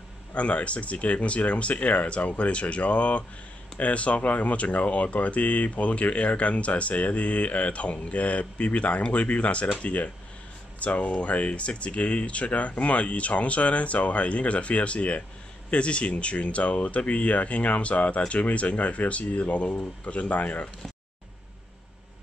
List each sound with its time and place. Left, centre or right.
0.3 s speech: left